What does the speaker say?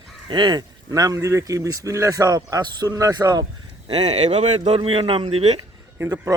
হ্যাঁ, নাম দিবে কি বিসমিল্লাহ শপ, আস-সুন্নাহ শপ, হ্যাঁ, এভাবে ধর্মীয় নাম দিবে, কিন্তু।